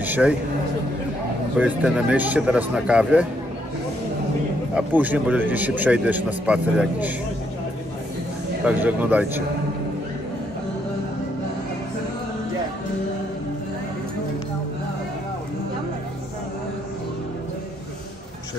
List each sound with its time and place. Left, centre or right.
0.0 s a sound: centre
1.6 s speech: centre
4.7 s speech: centre
8.6 s speech: centre